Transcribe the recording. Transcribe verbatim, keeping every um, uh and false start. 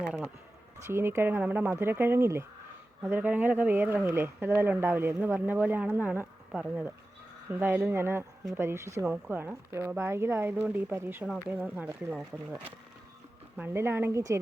ഇറങ്ങും. ചീനിക്കിഴങ്ങ്, നമ്മുടെ മധുരക്കിഴങ്ങില്ലേ, മധുരക്കിഴങ്ങിലൊക്കെ വേരിറങ്ങില്ലേ, നല്ലപോലെ ഉണ്ടാവില്ലേ എന്ന് പറഞ്ഞ പോലെയാണെന്നാണ് പറഞ്ഞത്. എന്തായാലും ഞാൻ ഒന്ന് പരീക്ഷിച്ച് നോക്കുകയാണ്. ഗ്രോ ബാഗിലായതുകൊണ്ട് ഈ പരീക്ഷണമൊക്കെ ഒന്ന് നടത്തി നോക്കുന്നത്. മണ്ണിലാണെങ്കിൽ ചെടി.